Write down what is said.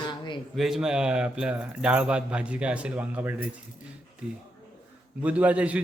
Veg. Veg आपलं डाळ भात भाजी काय असेल वांगा बटाट्याची ती. बुधवारच्या दिवशी.